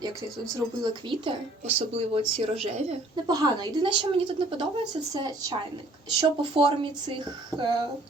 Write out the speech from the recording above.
Як я тут зробила квіти, особливо ці рожеві. Непогано. Єдине, що мені тут не подобається, це чайник. Що по формі цих